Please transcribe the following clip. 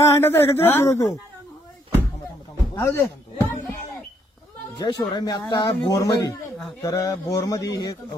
जय शिवराय. मी आता भोरमध्ये, तर भोरमध्ये हे.